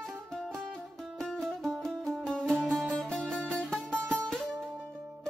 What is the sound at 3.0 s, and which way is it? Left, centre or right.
Music, centre.